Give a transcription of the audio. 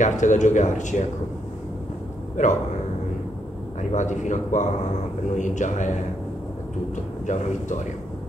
Carte da giocarci, ecco. Però arrivati fino a qua per noi già è tutto, è già una vittoria.